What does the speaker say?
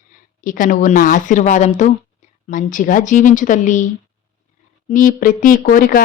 ఇక నువ్వు నా ఆశీర్వాదంతో మంచిగా జీవించు తల్లి. నీ ప్రతి కోరిక.